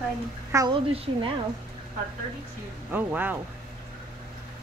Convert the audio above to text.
How old is she now? About 32. Oh, wow.